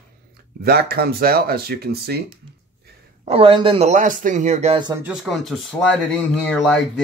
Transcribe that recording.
That comes out, as you can see. All right, and then the last thing here, guys, I'm just going to slide it in here like